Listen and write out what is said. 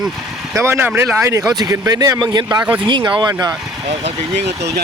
แต่ว่าน้ำหลายๆนี่เขาสิขึ้นไปแนมมึงเห็นปลาเขาสิยิงเอาอันเถอะ เขาจะยิงตัวใหญ่